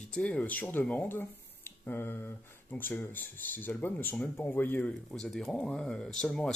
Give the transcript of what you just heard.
Sur demande. Donc ces albums ne sont même pas envoyés aux adhérents, hein, seulement à